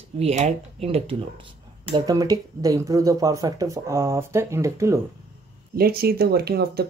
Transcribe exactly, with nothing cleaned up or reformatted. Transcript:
We add inductive loads. The automatic the improve the power factor of the inductive load. Let's see the working of the.